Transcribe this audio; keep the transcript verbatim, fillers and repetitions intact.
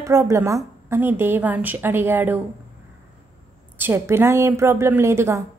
ప్రాబ్లమా అని దేవాంశ్ అడిగాడు. చెప్పినా ఏం ప్రాబ్లం లేదుగా.